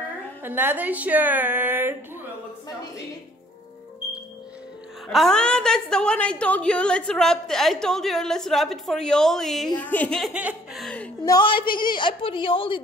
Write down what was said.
Another shirt. Ooh, it looks comfy. Ah, that's the one I told you. Let's wrap. I told you let's wrap it for Yoli. No, I think I put Yoli.